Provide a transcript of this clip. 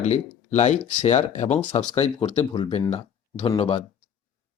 Like, share এবং subscribe করতে ভুলবেন না। ধন্যবাদ।